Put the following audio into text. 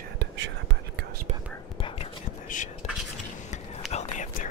Should I put ghost pepper powder in this shit? Only if there.